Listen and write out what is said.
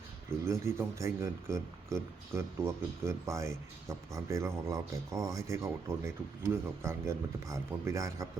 หรือเรื่องที่ต้องใช้เงินเกินตัวเกินไปกับความใจร้อนของเรา แต่ก็ให้ใช้ความอดทนในทุกเรื่องของการเงินมันจะผ่านพ้นไปได้นะครับ